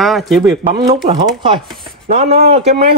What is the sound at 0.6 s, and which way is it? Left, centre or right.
Speech, centre.